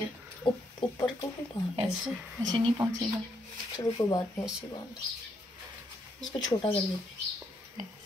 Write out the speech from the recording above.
ऊपर को भी बांध। ऐसे ऐसे नहीं पहुंचेगा। चलो कोई बात नहीं, ऐसे बांध, इसको छोटा कर देते।